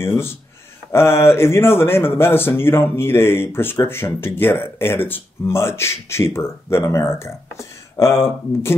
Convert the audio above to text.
News. If you know the name of the medicine, you don't need a prescription to get it, and it's much cheaper than America. Can